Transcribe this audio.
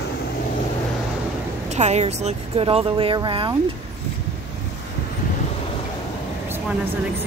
Tires look good all the way around. Here's one as an example.